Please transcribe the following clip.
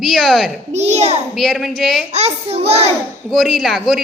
Beer. Beer. Beer म्हणजे? अस्वल. Gorilla. Gorilla.